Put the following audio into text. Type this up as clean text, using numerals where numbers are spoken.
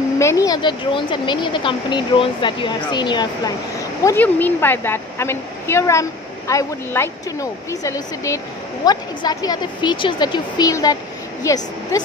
Many other drones and many other company drones that you have seen, you are flying. What do you mean by that? I mean, here I would like to know, please elucidate what exactly are the features that you feel that, yes, this